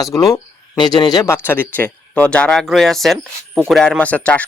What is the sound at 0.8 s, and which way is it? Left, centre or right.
Speech, left.